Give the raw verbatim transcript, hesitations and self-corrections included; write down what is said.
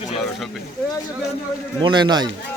মনে নাই।